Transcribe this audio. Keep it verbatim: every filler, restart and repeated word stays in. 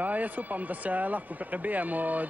Ja, jeg sopam tässä lakku P B M og.